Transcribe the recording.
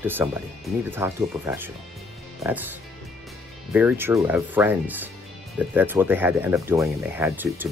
To somebody. You need to talk to a professional. That's very true. I have friends that that's what they had to end up doing, and they had to